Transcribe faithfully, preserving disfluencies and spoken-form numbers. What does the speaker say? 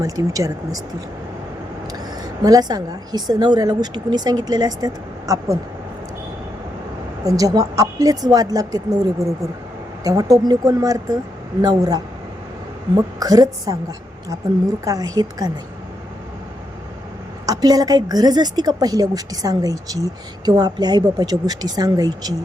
ते विचारत नसतील. मला सांगा, ही स नवऱ्याला गोष्टी कुणी सांगितलेल्या असतात? आपण. पण जेव्हा आपलेच वाद लागतात नवरेबरोबर, तेव्हा टोमणे कोण मारतं? नवरा. मग खरंच सांगा, आपण मूर्ख आहेत का नाही? आपल्याला काही गरज असते का पहिल्या गोष्टी सांगायची किंवा आपल्या आईबापाच्या गोष्टी सांगायची?